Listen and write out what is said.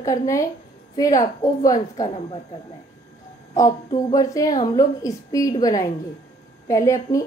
करना है, फिर आपको वंस का नंबर करना है। अक्टूबर से हम लोग स्पीड बनाएंगे, पहले अपनी।